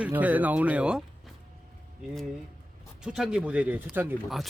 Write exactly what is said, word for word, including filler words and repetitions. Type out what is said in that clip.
이렇게 나오네요. 이 초창기 모델이에요. 초창기 모델. 아,